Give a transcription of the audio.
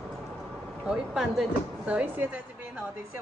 然后一半在这，然后一些在这边哦，等一下。